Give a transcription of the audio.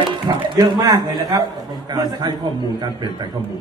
คลับเยอะมากเลยนะครับ การใช้ข้อมูลการเปลี่ยนแปลงข้อมูล